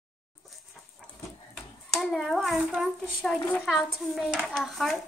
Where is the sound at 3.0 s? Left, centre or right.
Centre.